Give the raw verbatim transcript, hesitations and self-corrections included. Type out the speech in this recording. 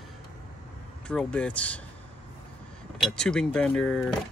Drill bits, a tubing bender.